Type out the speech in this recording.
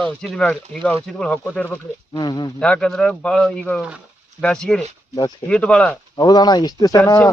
ಔಷಧಿ ಮ್ಯಾಗ ಈಗ ಔಷಧಿಗಳು ಹಾಕೋತ ಇರ್ಬೇಕ್ರಿ. ಹ್ಮ್ ಹ್ಮ್ ಯಾಕಂದ್ರ ಬಾಳ ಈಗ ಬ್ಯಾಸಿಗೆ ರೀ. ಬ್ಯಾಸ್ಗೆ. ಹೀಟ್ ಬಾಳ. ಹೌದಣ್ಣ, ಇಷ್ಟು ದಿವಸ.